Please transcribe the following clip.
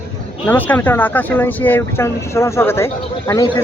नमस्कार मित्रांनो, आकाश सूर्यवंशी या यूट्यूब चॅनल तुमचं सर्वांचं स्वागत आहे आणि इथे.